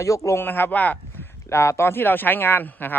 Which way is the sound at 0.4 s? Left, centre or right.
Left.